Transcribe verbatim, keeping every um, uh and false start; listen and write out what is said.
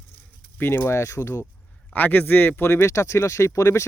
বিনিময়ে শুধু আগে যে পরিবেশটা ছিল সেই পরিবেশে।